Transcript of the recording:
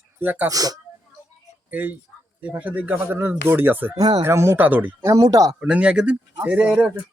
তুই এক কাজ কর, এই এই পাশে দেখবি আমাদের দড়ি আছে। হ্যাঁ। এরা মোটা দড়ি। হ্যাঁ, মোটা। ওটা নিয়ে আগে দিন। এরে এরে।